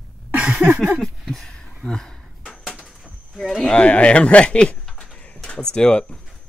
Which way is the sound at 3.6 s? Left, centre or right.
Left.